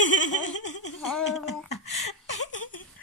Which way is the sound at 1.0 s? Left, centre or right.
Centre.